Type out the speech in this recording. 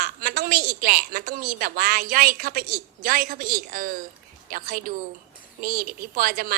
มันต้องมีอีกแหละ มันต้องมีแบบว่าย่อยเข้าไปอีก ย่อยเข้าไปอีก เออ เดี๋ยวค่อยดู นี่เดี๋ยวพี่ปอจะมา